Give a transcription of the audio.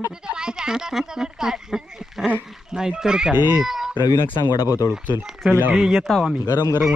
नाहीतर काय. ए, रवीनाक सांग वडापाव तळूक, चल. चल, घे, येताव आम्ही. गरम गरम.